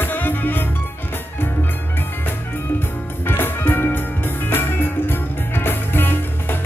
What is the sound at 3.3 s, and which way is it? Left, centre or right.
Music, left.